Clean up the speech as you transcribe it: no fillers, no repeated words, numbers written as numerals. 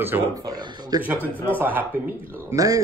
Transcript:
Ihåg. För egentligen? Du köpte inte någon sån här Happy Meal eller något? Nej.